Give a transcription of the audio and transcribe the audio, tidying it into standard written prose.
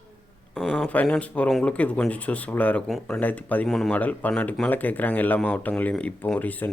Finance போகிறவங்களுக்கு இது கொஞ்சம் யூஸ்ஃபுல்லாக இருக்கும். 2013 மாடல், 12க்கு மேலே கேட்குறாங்க எல்லா மாவட்டங்களையும் இப்போது ரீசெண்ட்.